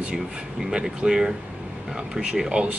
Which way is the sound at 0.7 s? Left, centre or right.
Centre.